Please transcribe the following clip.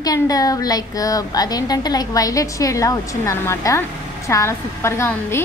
And like అదేంటంటే like violet షేడ్లా వచ్చిందనమాట. చాలా సూపర్గా ఉంది.